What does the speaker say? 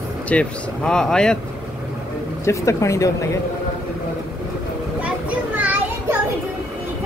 چپس، ها آيت، چپس ته کڻي ڏيو هن کي.